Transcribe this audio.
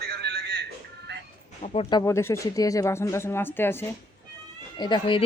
কাপড় টাপড় দেখছো ছিটিয়েছে, বাসন টাসন মাজতে আছে। এই দেখো।